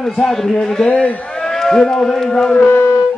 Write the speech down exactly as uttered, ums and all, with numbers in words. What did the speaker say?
Is happening here today. You know, they rallied.